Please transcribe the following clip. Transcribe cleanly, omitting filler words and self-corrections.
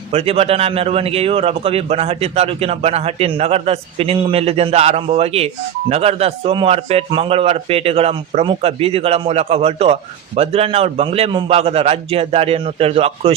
ಪ್ರತಿಭಟನಾ ಮೆರವಣಿಗೆಯು ರಬಕವಿ ಬನಹಟ್ಟಿ ತಾಲೂಕಿನ ಬನಹಟ್ಟಿ ನಗರದ ಸ್ಪಿನ್ನಿಂಗ್ ಮಿಲ್ದಿಂದ ಆರಂಭವಾಗಿ ನಗರದ ಸೋಮವಾರಪೇಟೆ, ಮಂಗಳವಾರ ಪೇಟೆಗಳ ಪ್ರಮುಖ ಬೀದಿಗಳ ಮೂಲಕ ಹೊರಟು ಭದ್ರಣ್ಣ ಅವರ ಬಂಗ್ಲೆ ಮುಂಭಾಗದ ರಾಜ್ಯ ಹೆದ್ದಾರಿಯನ್ನು ತಡೆದು ಆಕ್ರೋಶ.